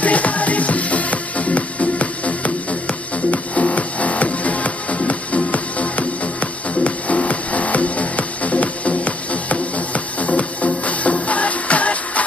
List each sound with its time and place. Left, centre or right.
0.0 s music: left